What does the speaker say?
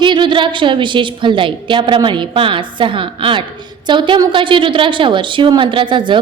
रुद्राक्ष विशेष फलदायी. त्याप्रमाणे 5, 6, 8 चौथ्या मुखाची रुद्राक्षावर शिवमंत्राचा जप.